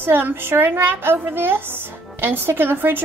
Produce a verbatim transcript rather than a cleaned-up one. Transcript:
Some saran wrap over this and stick in the refrigerator.